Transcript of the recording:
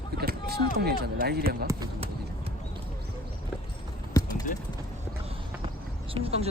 그때 16강전 있잖아. 나이지리아인가? 어디? 언제? 16강전.